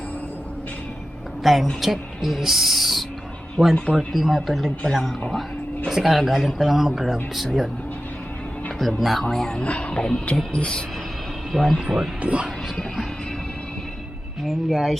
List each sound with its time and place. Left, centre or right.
1.5 s speech: centre
3.6 s speech: centre
3.9 s speech: centre
5.9 s speech: centre
8.8 s speech: centre
9.2 s speech: centre
11.5 s speech: centre
12.2 s speech: centre
14.4 s speech: centre